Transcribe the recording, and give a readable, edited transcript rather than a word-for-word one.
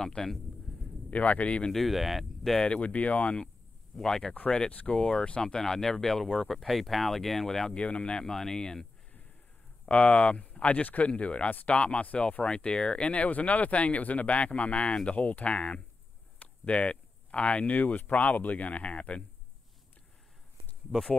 Something, if I could even do that, that it would be on like a credit score or something. I'd never be able to work with PayPal again without giving them that money. And I just couldn't do it. I stopped myself right there. And there was another thing that was in the back of my mind the whole time that I knew was probably going to happen before.